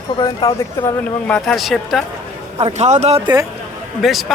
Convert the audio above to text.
লক্ষ্য করেন তাও দেখতে পারবেন, এবং মাথার শেপটা আর খাওয়া দাওয়াতে বেশ।